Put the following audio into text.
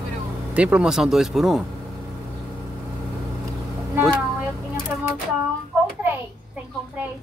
Tem promoção 2 por 1? Não, eu tenho a promoção com 3. Tem com 3?